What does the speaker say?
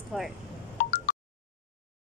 Court.